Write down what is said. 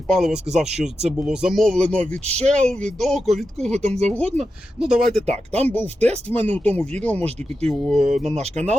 Паливо сказав, що це було замовлено від Shell, від Око, від кого там завгодно. Ну, давайте так. Там був тест в мене у тому відео, можете піти на наш канал.